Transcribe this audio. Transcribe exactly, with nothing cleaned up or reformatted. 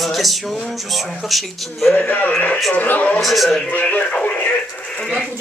Je suis encore chez le kiné. Donc, euh, si ça va mieux.